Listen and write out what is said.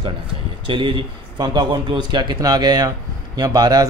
करना चाहिए। चलिए जी, फर्म का अकाउंट क्लोज किया, कितना आ गया यहाँ 12,000।